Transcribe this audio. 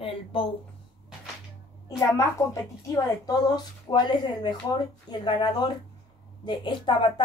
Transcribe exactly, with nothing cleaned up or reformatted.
El Pou. Y la más competitiva de todos, ¿cuál es el mejor y el ganador de esta batalla?